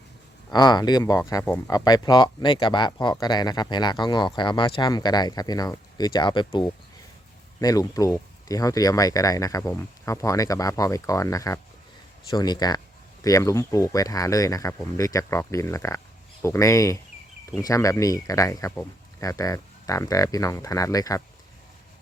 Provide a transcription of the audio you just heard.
อ๋อลืมบอกครับผมเอาไปเพาะในกระบะเพาะก็ได้นะครับให้รากเขางอกค่อยเอามาช่ำก็ได้ครับพี่น้องหรือจะเอาไปปลูก ในหลุมปลูกที่เราเตรียมไว้ก็ได้นะครับผมเราเพาะในกระบะเพาะไว้ก่อนนะครับ ช่วงนี้ก็เตรียมหลุมปลูกไว้ทาเลยนะครับผมหรือจะกรอกดินแล้วก็ปลูกในถุงช่ำแบบนี้ก็ได้ครับผมแล้วแต่ตามแต่พี่น้องถนัดเลยครับ